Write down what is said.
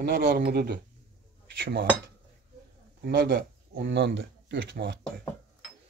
Bunlar armududur. 2 manat. Bunlar da ondandır. 4 manatdır.